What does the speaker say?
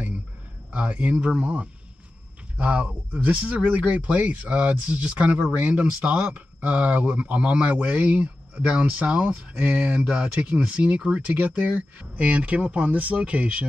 In Vermont. This is a really great place. This is just kind of a random stop. I'm on my way down south and taking the scenic route to get there, and came upon this location.